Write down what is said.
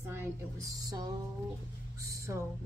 It was so, so